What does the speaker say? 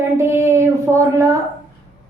24లో.